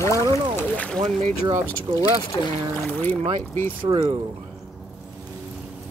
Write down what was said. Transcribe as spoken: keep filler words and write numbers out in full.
I don't know. We got one major obstacle left and we might be through.